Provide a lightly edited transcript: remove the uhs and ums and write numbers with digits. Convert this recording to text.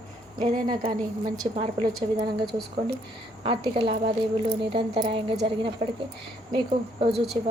ఏదైనా కానీ మంచి మార్పులు వచ్చే విధానంగా చూసుకోండి. ఆర్థిక లావాదేవీలు నిరంతరాయంగా జరిగినప్పటికీ మీకు రోజు చివరి.